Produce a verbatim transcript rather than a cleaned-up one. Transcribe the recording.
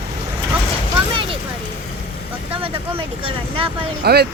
Okay, comedy કરી, પણ તમે તો કોમેડી કરવા ના પાડી. હવે.